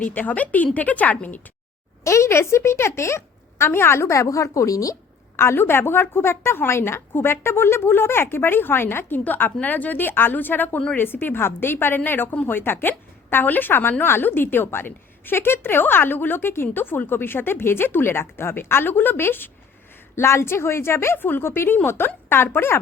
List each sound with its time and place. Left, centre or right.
0.0 s a woman's voice: left
2.0 s a woman's voice: left
5.4 s a woman's voice: left